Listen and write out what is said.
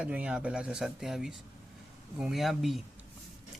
જો અહીંયા આપેલા છે 27 ગુણ્યા બી.